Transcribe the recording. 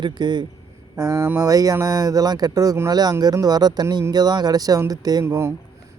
இருக்குது. நம்ம வைகை அணை இதெல்லாம் கட்டுறதுக்கு முன்னாலே அங்கேருந்து வர்ற தண்ணி இங்கே தான் கடைசியாக வந்து தேங்கும்.